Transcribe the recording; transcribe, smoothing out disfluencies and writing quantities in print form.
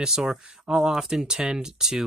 I'll often tend to